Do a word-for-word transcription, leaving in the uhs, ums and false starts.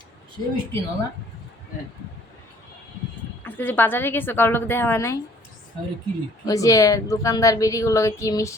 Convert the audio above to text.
সে মিষ্টি না না। আজকে যে বাজারে গেছো, কারোর লোক দেখা হয় নাই? আরে কি রে? ওই যে দোকানদার বেরিগুলোকে কি মিষ্টি।